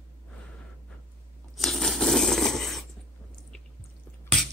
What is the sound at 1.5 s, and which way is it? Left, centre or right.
Tearing, centre.